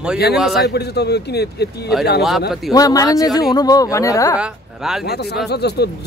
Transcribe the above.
ज्ञानेन्द्र शाहीपट्टि चाहिँ तपाईँको किन यति उहाँ माननीयज्यू हुनुभयो भनेर राजनीतिमा सांसद जस्तो।